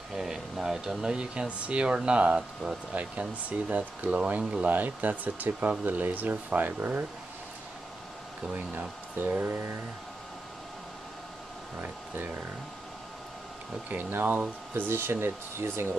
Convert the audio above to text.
Okay, now I don't know you can see or not, but I can see that glowing light. That's the tip of the laser fiber going up there, right there. Okay, now I'll position it using